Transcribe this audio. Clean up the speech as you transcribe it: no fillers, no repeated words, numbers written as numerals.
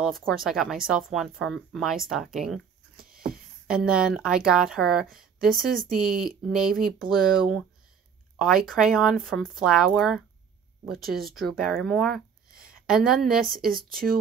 Of course, I got myself one from my stocking. And then I got her, this is the navy blue eye crayon from Flower, which is Drew Berrymore. And then this is two